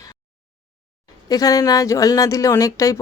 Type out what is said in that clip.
এখানে না জল না দিলে অনেকটাই।